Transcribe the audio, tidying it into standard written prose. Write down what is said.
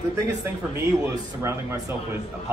The biggest thing for me was surrounding myself with a